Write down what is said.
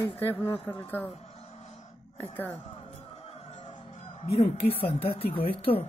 El teléfono más perrutado. Ahí está. ¿Vieron qué fantástico esto?